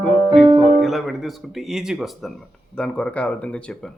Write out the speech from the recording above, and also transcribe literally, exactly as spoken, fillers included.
Two three four ఇలా విడదీసుకుంటే ఈజీగా వస్తుంది అనమాట. దాని కొరకు ఆ విధంగా చెప్పాను.